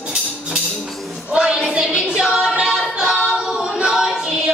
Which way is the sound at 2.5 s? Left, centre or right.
Centre.